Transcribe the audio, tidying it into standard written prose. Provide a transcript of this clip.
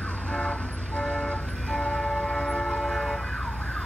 (no speech)